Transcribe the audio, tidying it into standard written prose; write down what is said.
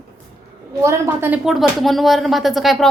वरण भाताने पोट भरतं म्हणून वरण भाताचं काय प्रॉब्लेम.